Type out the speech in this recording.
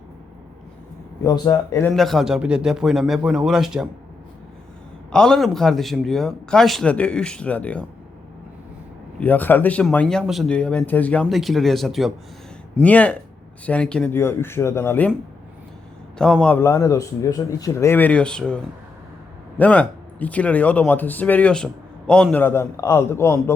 Yoksa elimde kalacak, bir de depoyla mepoyla uğraşacağım. Alırım kardeşim diyor. Kaç lira diyor? 3 lira diyor. Ya kardeşim manyak mısın diyor ya, ben tezgahımda 2 liraya satıyorum. Niye seninkini diyor 3 liradan alayım? Tamam abi lanet olsun diyorsun, 2 liraya veriyorsun. Değil mi? 2 liraya o domatesi veriyorsun. 10 liradan aldık, 10.